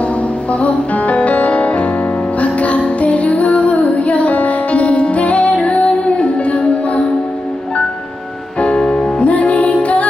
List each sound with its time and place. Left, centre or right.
0.5 s music: left
8.5 s music: left